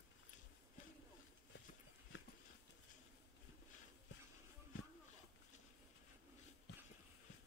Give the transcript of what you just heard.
(no speech)